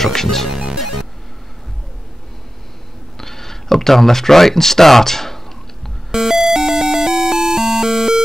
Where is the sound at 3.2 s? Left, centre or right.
Centre.